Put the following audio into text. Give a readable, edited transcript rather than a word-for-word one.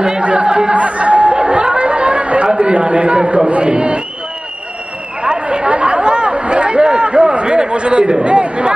Adriane Krkovski. Извини, може да Idemo.